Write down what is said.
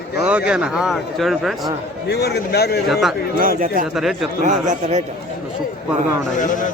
ఓకేనా? చూడండి ఫ్రెండ్స్, జత రేట్ చెప్తున్నారు. జత రేటు. సూపర్గా ఉన్నాయి.